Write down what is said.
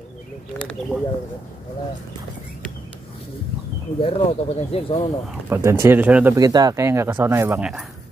Potensi di sana, tapi kita kayaknya nggak ke sono ya, Bang ya.